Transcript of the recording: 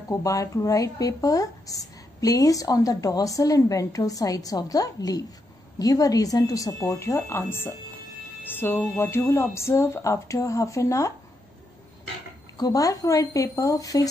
Cobalt chloride papers placed on the dorsal and ventral sides of the leaf. Give a reason to support your answer. So what you will observe after half an hour? Cobalt chloride paper fixed